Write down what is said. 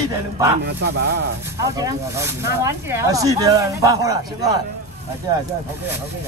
四块200。头前，麻烦一下。啊，四块200好啦，小可。啊，这头家，头家。